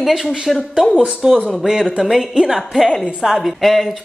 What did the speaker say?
Deixa um cheiro tão gostoso no banheiro também e na pele, sabe? É, tipo,